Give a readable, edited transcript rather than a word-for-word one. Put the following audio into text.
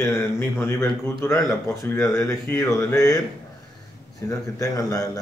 Tienen el mismo nivel cultural, la posibilidad de elegir o de leer, sino que tengan la